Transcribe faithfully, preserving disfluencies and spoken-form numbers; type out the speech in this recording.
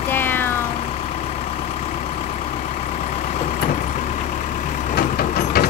Down.